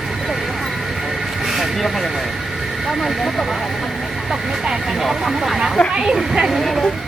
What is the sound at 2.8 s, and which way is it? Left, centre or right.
Speech, centre.